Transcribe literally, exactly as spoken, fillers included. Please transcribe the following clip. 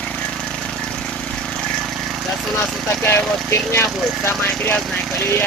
Сейчас у нас вот такая вот херня будет, самая грязная колея.